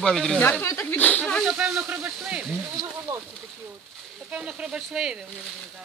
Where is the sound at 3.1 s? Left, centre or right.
Right.